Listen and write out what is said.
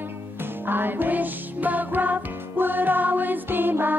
I wish McGruff would always be my